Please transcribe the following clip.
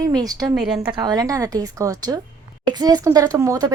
మీ ఇష్టం, మీరు ఎంత కావాలంటే అంత తీసుకోవచ్చు. ఎగ్స్ వేసుకున్న తర్వాత మూత.